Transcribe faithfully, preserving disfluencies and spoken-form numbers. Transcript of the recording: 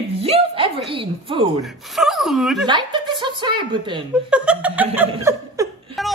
If you've ever eaten food, Food? Like the subscribe button.